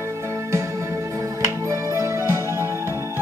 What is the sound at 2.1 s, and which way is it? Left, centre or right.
Music, right.